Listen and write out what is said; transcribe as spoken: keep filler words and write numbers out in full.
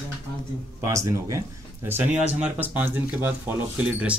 पाँच दिन। पाँच दिन हो गए। सनी आज हमारे पास पाँच दिन के बाद फॉलोअप के लिए ड्रेसिंग।